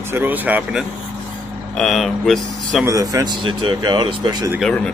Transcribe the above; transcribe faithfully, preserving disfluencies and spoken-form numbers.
Said what was happening uh, with some of the fences they took out, especially the government.